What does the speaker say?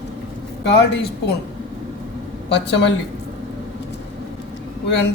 1/4 teaspoon പച്ചമല്ലി, ഒരു 2.